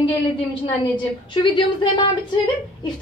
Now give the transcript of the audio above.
Engellediğim için anneciğim. Şu videomuzu hemen bitirelim.